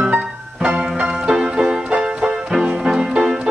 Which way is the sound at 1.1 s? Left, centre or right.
Centre.